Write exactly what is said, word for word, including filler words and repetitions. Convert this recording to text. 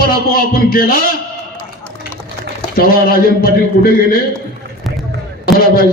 पराभव आपण केला तेव्हा राजन पाटील कुठे गेले? मला पाहिजे.